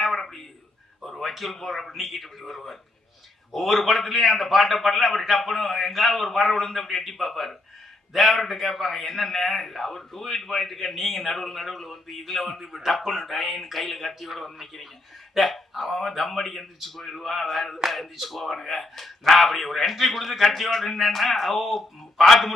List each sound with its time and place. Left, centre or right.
0.2 s a sound: centre
1.6 s a man's voice: centre
6.6 s a man's voice: centre